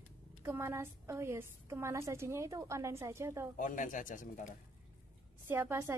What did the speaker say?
Kemana? Oh yes, kemana sajanya itu online saja atau? Online saja sementara. Siapa saja?